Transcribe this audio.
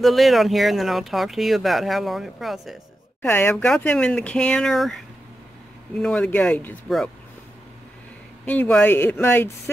The lid on here, and then I'll talk to you about how long it processes. Okay, I've got them in the canner. Ignore the gauge, it's broke. Anyway, it made